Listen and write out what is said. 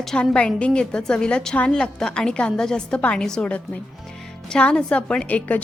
छान बाइंडिंग येतं, चवीला छान लागतं आणि कांदा जास्त पाणी सोडत नाही. छान असं आपण एक.